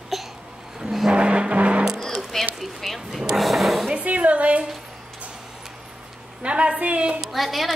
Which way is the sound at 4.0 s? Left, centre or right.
Right.